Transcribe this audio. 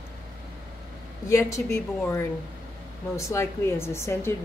Yet to be born, most likely as a scented